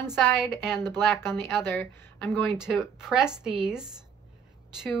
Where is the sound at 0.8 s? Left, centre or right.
Centre.